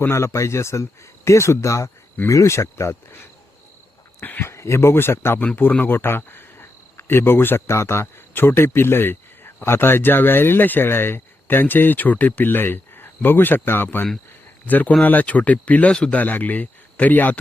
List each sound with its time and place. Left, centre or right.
0.1 s speech: left
4.2 s speech: left
4.4 s speech: left
8.3 s a man's voice: left